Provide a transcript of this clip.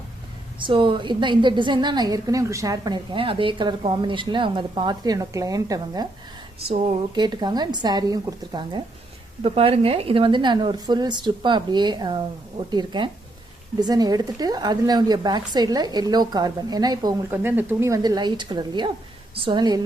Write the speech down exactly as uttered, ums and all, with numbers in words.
So இந்த இந்த design தான் நான் ஏற்கனவே உங்களுக்கு ஷேர் பண்ணியிருக்கேன். அதே கலர் காம்பினேஷனில் அவங்க அதை பார்த்துட்டு என்னோட கிளையண்ட் அவங்க ஸோ கேட்டிருக்காங்க அண்ட் சாரியும் கொடுத்துருக்காங்க. இப்போ பாருங்கள், இது வந்து நான் ஒரு ஃபுல் ஸ்ட்ரிப்பாக அப்படியே அஹ், ஒட்டியிருக்கேன். டிசைனை எடுத்துட்டு அதில் உடைய பேக் சைடில் எல்லோ கார்பன். ஏன்னா இப்போ உங்களுக்கு வந்து அந்த துணி வந்து லைட் கலர் இல்லையா? ஸோ அதனால்.